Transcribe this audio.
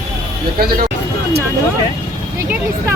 ఉన్నాను. టికెట్లు ఇస్తా.